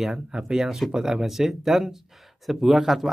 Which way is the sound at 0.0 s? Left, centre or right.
Centre.